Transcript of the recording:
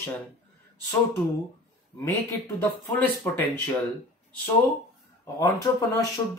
So to make it to the fullest potential, so entrepreneurs should